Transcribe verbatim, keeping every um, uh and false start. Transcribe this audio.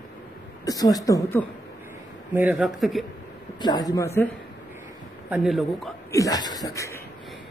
स्वस्थ हो तो मेरे रक्त के प्लाज्मा से अन्य लोगों का इलाज हो सके।